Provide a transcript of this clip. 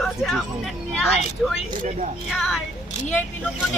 છે, અમને ન્યાય જોઈએ છે, ન્યાય. વીઆઈપી લોકોને.